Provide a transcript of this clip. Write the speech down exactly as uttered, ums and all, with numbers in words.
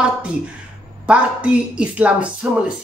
Parti Parti Islam Se-Malaysia.